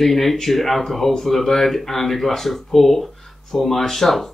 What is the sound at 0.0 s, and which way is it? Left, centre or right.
Speech, centre.